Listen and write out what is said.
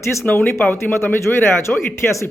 25/9ની પાવતીમાં તમે જોઈ રહ્યા છો 88.